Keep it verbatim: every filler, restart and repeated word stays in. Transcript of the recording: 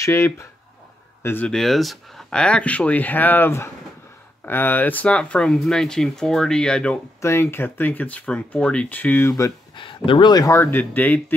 Shape as it is. I actually have, uh, it's not from nineteen forty, I don't think. I think it's from forty-two, but they're really hard to date.